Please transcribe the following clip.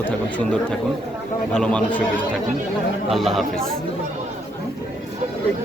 থাকুন, সুন্দর থাকুন, ভালো মানুষের বেঁচে থাকুন। আল্লাহ হাফিজ।